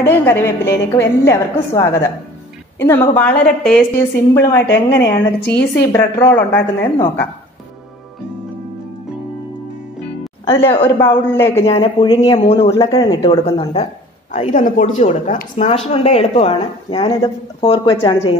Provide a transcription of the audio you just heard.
കടുകും കറിവേപ്പിലയിലേക്ക് എല്ലാവർക്കും സ്വാഗതം. ഇന്ന് നമുക്ക് വളരെ ടേസ്റ്റി സിമ്പിളുമായിട്ട് എങ്ങനെയാണ് ഒരു cheesy bread roll ഉണ്ടാക്കുന്നതെന്ന് നോക്കാം. അതിൽ ഒരു ബൗളിലേക്ക് ഞാൻ പുഴുങ്ങിയ 3 ഉരുളക്കിഴങ്ങ് ഇട്ട് കൊടുക്കുന്നുണ്ട്. ഇതൊന്ന് പൊടിച്ചു കൊടുക്കാം. സ്മാഷറുണ്ടെ എളുപ്പമാണ്. ഞാനിത് ഫോർക്ക് വെച്ചാണ് ചെയ്യുന്നത്.